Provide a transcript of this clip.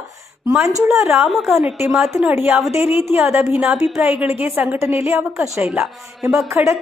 ಮಂಜುಳಾ ರಾಮಗಾನಟ್ಟಿ ಮಾತನಾಡಿ, ಯಾವುದೇ ರೀತಿಯಾದ ಭಿನ್ನಾಭಿಪ್ರಾಯಗಳಿಗೆ ಸಂಘಟನೆಯಲ್ಲಿ ಅವಕಾಶ ಇಲ್ಲ ಎಂಬ ಖಡಕ್.